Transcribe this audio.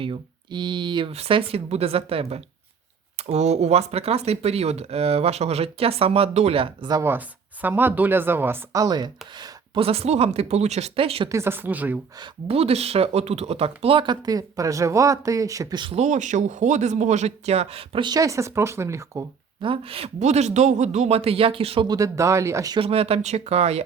І Всесвіт буде за тебе. У вас прекрасний період вашого життя, сама доля за вас. Сама доля за вас. Але по заслугам ти получиш те, що ти заслужив. Будеш отут отак плакати, переживати, що пішло, що уходить з мого життя. Прощайся з прошлым легко. Да? Будеш довго думати, як і що буде далі, а що ж мене там чекає.